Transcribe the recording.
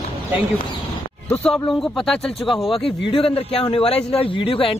Thank you. दोस्तों आप लोगों को पता चल चुका होगा कि वीडियो के अंदर क्या होने वाला है, इसलिए वीडियो को एंड।